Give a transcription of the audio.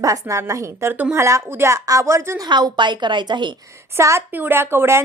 भासणार नाही. तर तुम्हाला उद्या आवर्जून हा उपाय करायचा आहे. 7 पिवळ्या कवड्या.